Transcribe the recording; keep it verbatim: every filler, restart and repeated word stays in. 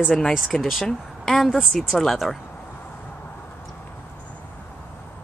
Is in nice condition, and the seats are leather.